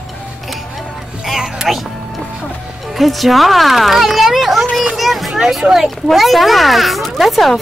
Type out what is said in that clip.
Good job. Let me open the first one. What's that? That's a